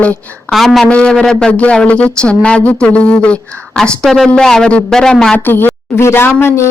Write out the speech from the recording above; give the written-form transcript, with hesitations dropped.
ಆ ಮನೆಯವರ ಬಗ್ಗೆ ಅವಳಿಗೆ ಚೆನ್ನಾಗಿ ತಿಳಿದಿದೆ. ಅಷ್ಟರಲ್ಲೇ ಅವರಿಬ್ಬರ ಮಾತಿಗೆ ವಿರಾಮ.